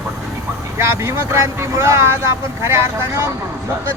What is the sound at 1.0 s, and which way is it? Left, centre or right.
Speech, right.